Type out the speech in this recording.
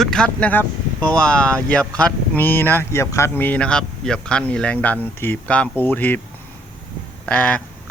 ชุดคลัตช์นะครับ เพราะว่าเหยียบคลัตช์มีนะเหยียบคลัตช์มีนะครับเหยียบคลัตช์นี่แรงดันถีบก้ามปูถีบ แต่